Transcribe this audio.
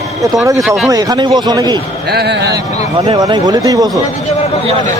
তোমরা কি সবসময় এখানেই বসো নাকি? হ্যাঁ, মানে গলিতেই বসো?